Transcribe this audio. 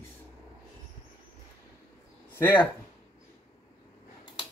Certo?